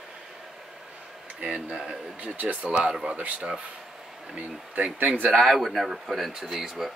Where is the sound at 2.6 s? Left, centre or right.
Right.